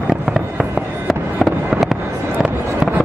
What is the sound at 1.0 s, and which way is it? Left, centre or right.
Fireworks, centre.